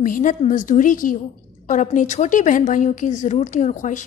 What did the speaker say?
मेहनत मजदूरी की हो और अपने छोटे बहन भाइयों की ज़रूरतें और ख्वाहिशें।